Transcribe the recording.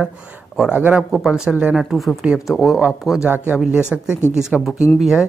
और अगर आपको पल्सर लेना 250 F तो वो आपको जाके अभी ले सकते हैं, क्योंकि इसका बुकिंग भी है।